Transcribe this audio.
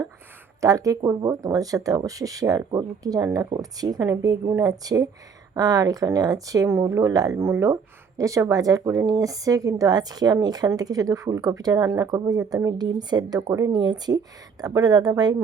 কালকে করব, তোমাদের সাথে অবশ্যই শেয়ার করব কি রান্না করছি। এখানে বেগুন আছে, আর এখানে আছে মূলো, লাল মূলো, এসব বাজার করে নিয়ে এসছে। কিন্তু আজকে আমি এখান থেকে শুধু ফুলকপিটা রান্না করবো, যেহেতু আমি ডিম সেদ্ধ করে নিয়েছি। তারপরে দাদাভাই।